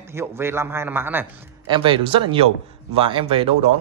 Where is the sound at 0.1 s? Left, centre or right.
Centre.